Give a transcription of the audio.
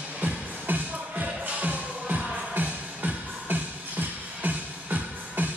(no speech)